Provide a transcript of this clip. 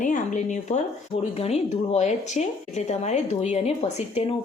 આંબલીની ઉપર થોડી ઘણી ધૂળ હોય જ છે, એટલે તમારે ધોઈ અને પછી જ તેનો.